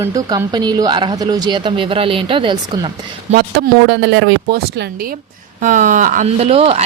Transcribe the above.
కంపెనీలు, అర్హతలు, జీతం వివరాలు ఏంటో తెలుసుకుందాం. మొత్తం 320 పోస్టులు అండి. అందులో